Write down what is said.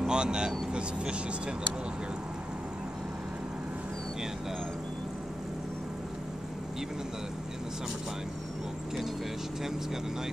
On that because the fish just tend to hold here, and even in the summertime we'll catch fish. Tim's got a nice